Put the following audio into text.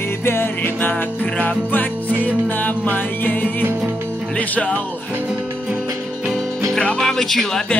Теперь на кровати на моей лежал кровавый человек.